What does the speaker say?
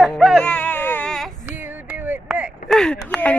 Yes. You do it next. You.